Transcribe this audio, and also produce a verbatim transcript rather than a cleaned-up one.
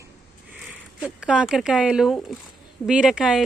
కాకరకాయలు, బీరకాయలు.